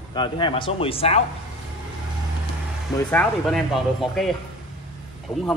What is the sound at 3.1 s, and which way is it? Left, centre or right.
Speech, centre.